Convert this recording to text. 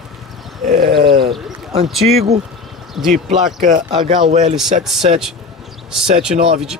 Antigo, de placa HUL 7779 de